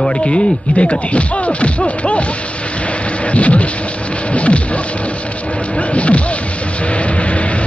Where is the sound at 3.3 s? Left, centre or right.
Left.